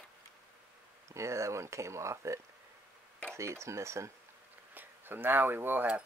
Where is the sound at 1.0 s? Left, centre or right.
Right.